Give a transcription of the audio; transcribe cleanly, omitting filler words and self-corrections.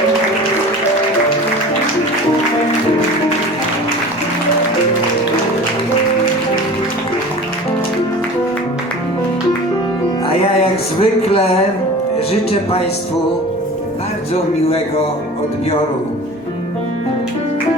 A ja jak zwykle życzę Państwu bardzo miłego odbioru.